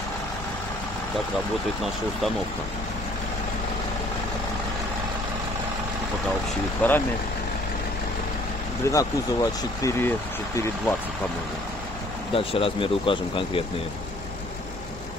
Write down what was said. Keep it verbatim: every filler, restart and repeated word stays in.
Как работает наша установка. Пока общий вид по раме. Длина кузова четыре, четыре двадцать, по-моему. Дальше размеры укажем конкретные.